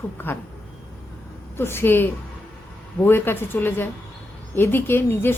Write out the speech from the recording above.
খুব খারাপ। তো সে বউয়ের কাছে চলে যায়। এদিকে নিজের